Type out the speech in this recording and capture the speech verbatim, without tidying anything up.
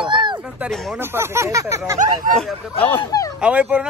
Unas tarimonas para que quede perrón, para dejarlo ya preparado. Vamos, vamos a ir por una.